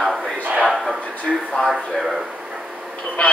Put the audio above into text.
Now please, Cap, come to 250.